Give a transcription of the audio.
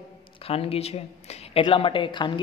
ખાનગી છે. એટલા માટે ખાનગી.